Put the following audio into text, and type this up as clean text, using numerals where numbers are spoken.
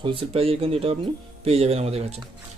Wholesale প্রাইসে কিন্তু এটা আপনি পেয়ে যাবেন আমাদের কাছে।